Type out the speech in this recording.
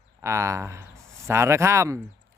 สารคาม